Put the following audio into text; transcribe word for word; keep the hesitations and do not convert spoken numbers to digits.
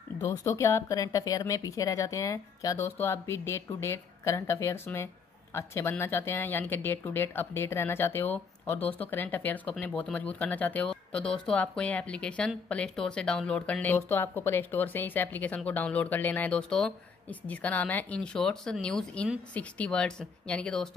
दोस्तों क्या आप करंट अफेयर में पीछे रह जाते हैं? क्या दोस्तों आप भी date to date current affairs में अच्छे बनना चाहते हैं, यानी कि date to date update रहना चाहते हो और दोस्तों करंट अफेयर्स को अपने बहुत मजबूत करना चाहते हो, तो दोस्तों आपको ये application play store से डाउनलोड करने दोस्तों आपको प्ले स्टोर से इस एप्लीकेशन को डाउनलोड कर लेना है दोस्तों, इस जिसका नाम है InShorts news in sixty words, यानी कि दोस्तों।